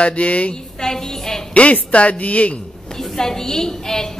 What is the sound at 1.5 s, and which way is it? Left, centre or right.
Speech, left.